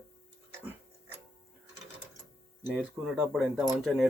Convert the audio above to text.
నేర్చుకునేటప్పుడు ఎంత మంచిగా.